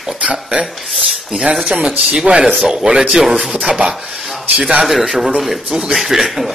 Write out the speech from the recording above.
我看，哎，你看他这么奇怪的走过来，就是说他把其他地儿是不是都给租给别人了？